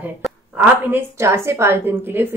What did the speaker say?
है। आप इन्हें 4 से 5 दिन के लिए।